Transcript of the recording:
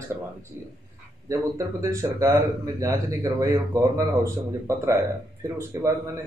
करवानी चाहिए। जब उत्तर प्रदेश सरकार ने जांच नहीं करवाई और गवर्नर हाउस से मुझे पत्र आया, फिर उसके बाद मैंने।